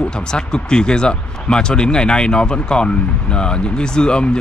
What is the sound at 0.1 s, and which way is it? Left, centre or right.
Speech, centre.